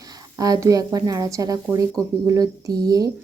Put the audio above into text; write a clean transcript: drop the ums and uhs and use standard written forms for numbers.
আর দু একবার নাড়াচাড়া করে কপিগুলো দিয়ে।